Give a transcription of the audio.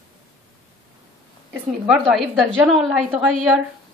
اسمك برضو هيفضل جنى ولا هيتغير؟